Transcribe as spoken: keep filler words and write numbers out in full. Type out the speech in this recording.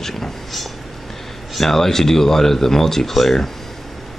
Now I like to do a lot of the multiplayer.